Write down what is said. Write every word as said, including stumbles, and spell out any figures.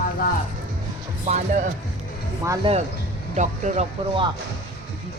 माझा मालक मालक डॉक्टर अपूर्वा.